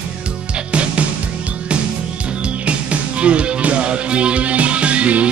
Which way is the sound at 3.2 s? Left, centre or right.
Right.